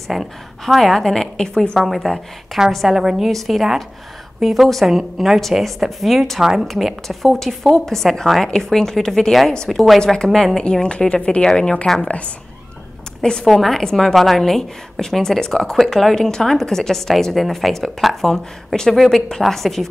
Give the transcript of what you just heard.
Higher than if we've run with a carousel or a newsfeed ad. We've also noticed that view time can be up to 44% higher if we include a video, so we'd always recommend that you include a video in your canvas. This format is mobile only, which means that it's got a quick loading time because it just stays within the Facebook platform, which is a real big plus if you've